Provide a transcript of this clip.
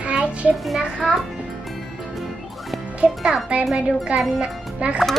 ท้ายคลิปนะครับ คลิปต่อไปมาดูกันนะคะ